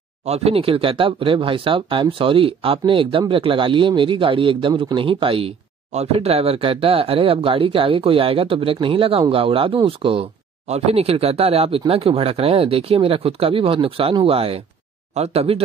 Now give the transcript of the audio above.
और फिर निखिल कहता है, अरे भाई साहब I am sorry, आपने एकदम ब्रेक लगा लिए, मेरी गाड़ी एकदम रुक नहीं पाई। और फिर ड्राइवर कहता है, अरे अब गाड़ी के आगे कोई आएगा तो ब्रेक नहीं लगाऊंगा, उड़ा दूं उसको। और फिर निखिल कहता है, अरे आप इतना क्यों भड़क रहे हैं, देखिए मेरा खुद का भी बहुत नुकसान हुआ है। और तभी।